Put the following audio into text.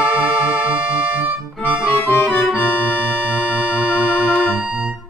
(no speech)